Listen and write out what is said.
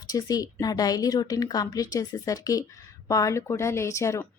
చేసి నా daily routine complete చేసేసరికి వాళ్ళు కూడా లేచారు.